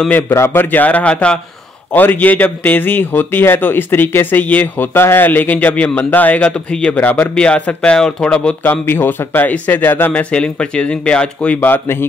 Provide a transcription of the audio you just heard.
में बराबर जा रहा था और ये जब तेज़ी होती है तो इस तरीके से ये होता है, लेकिन जब ये मंदा आएगा तो फिर ये बराबर भी आ सकता है और थोड़ा बहुत कम भी हो सकता है। इससे ज़्यादा मैं सेलिंग परचेजिंग पे आज कोई बात नहीं।